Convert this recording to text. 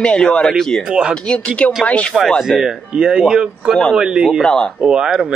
Melhor aqui? Porra, o que é o mais foda? E aí, porra, quando eu olhei vou pra lá. O Ironman,